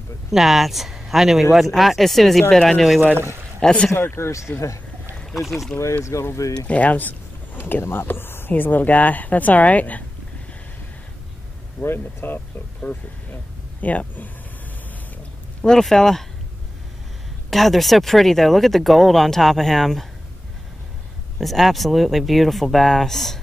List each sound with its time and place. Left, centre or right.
0.3 s speech: centre
3.0 s speech: right
3.6 s speech: centre
3.9 s speech: left
5.3 s speech: centre
6.1 s speech: left
6.6 s speech: left
11.8 s speech: left
12.8 s speech: left
15.6 s speech: centre
17.5 s speech: centre
21.4 s speech: centre